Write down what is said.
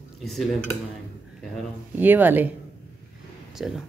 इसीलिए तो मैं कह रहा हूँ। ये वाले। चलो।